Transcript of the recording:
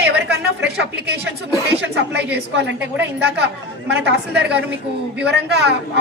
ఎవరికన్నా fresh applications, mutations apply చేసుకోవాలంటే కూడా ఇందాక మన తహసీల్దార్ గారు మీకు వివరంగా